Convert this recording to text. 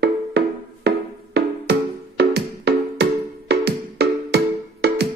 (no speech)